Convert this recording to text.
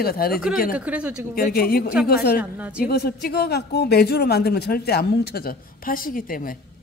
다르지. 그러니까 그래서 지금 왜 이렇게 청국장 맛이 안 나지? 이것을 찍어갖고 메주로 만들면 절대 안 뭉쳐져. 팥이기 때문에.